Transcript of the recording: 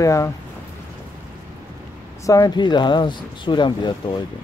对啊，上一批的好像是数量比较多一点。